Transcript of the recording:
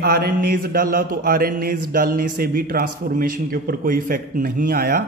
RNase डाला तो RNase डालने से भी ट्रांसफॉर्मेशन के ऊपर कोई इफेक्ट नहीं आया।